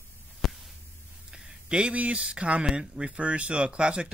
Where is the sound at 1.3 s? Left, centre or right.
Centre.